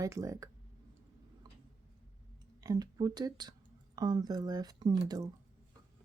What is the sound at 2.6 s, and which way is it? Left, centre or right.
Speech, centre.